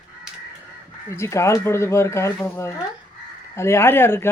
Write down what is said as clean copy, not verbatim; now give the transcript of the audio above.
விஜி கால் படுது பாரு, கால் படக்கூடாது. அதில் யார் யார் இருக்கா?